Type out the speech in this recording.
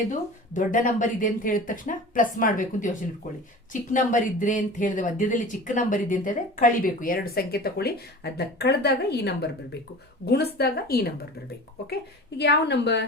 ಇದು ದೊಡ್ಡ ನಂಬರ್ ಇದೆ ಅಂತ ಹೇಳಿದ ತಕ್ಷಣ ಪ್ಲಸ್ ಮಾಡಬೇಕು ಅಂತ ಯೋಚನೆ ಇಟ್ಕೊಳ್ಳಿ. ಚಿಕ್ಕ ನಂಬರ್ ಇದ್ರೆ ಅಂತ ಹೇಳಿದ್ರೆ, ಮಧ್ಯದಲ್ಲಿ ಚಿಕ್ಕ ನಂಬರ್ ಇದೆ ಅಂತ ಹೇಳಿದ್ರೆ ಕಳಿಬೇಕು. ಎರಡು ಸಂಖ್ಯೆ ತಗೊಳ್ಳಿ, ಅದನ್ನ ಕಳೆದಾಗ ಈ ನಂಬರ್ ಬರಬೇಕು, ಗುಣಿಸಿದಾಗ ಈ ನಂಬರ್ ಬರಬೇಕು. ಓಕೆ, ಈಗ ಯಾವ ನಂಬರ್?